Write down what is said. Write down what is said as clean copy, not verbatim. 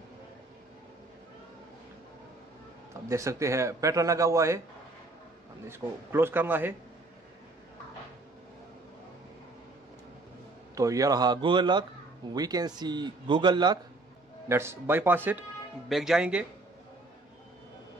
आप देख सकते हैं पैटर्न लगा हुआ है, हमने इसको क्लोज करना है। तो ये रहा Google lock. We can see Google lock. Let's bypass it. Back जाएंगे।